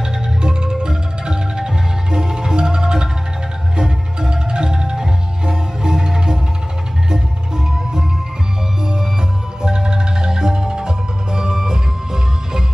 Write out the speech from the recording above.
(no speech)